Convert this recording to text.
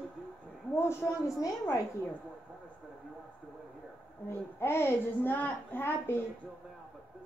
World's Strongest Man right here. I mean, Edge is not happy.